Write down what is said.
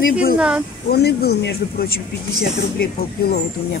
Он и был, между прочим, 50 рублей полкило. Вот у меня.